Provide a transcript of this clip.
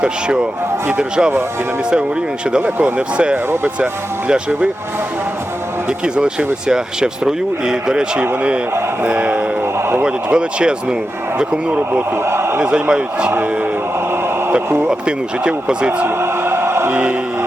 Що і держава, і на місцевому рівні ще далеко не все робиться для живих, які залишилися ще в строю. І, до речі, вони проводять величезну виховну роботу, вони займають таку активну життєву позицію. І